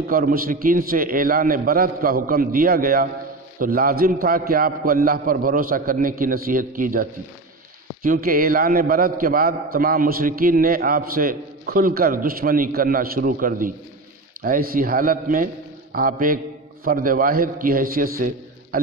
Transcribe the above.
और मुशरिकीन से ऐलान बरत का हुक्म दिया गया तो लाजिम था कि आपको अल्लाह पर भरोसा करने की नसीहत की जाती, क्योंकि ऐलान बरत के बाद तमाम मुशरिकीन ने आपसे खुलकर दुश्मनी करना शुरू कर दी। ऐसी हालत में आप एक फ़र्द वाहिद की हैसियत से।